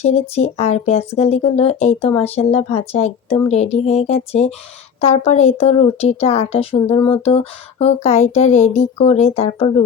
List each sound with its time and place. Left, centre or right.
0.0 s a woman's voice: left